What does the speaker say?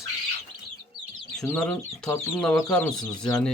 Şunların tatlılığına bakar mısınız? Yani.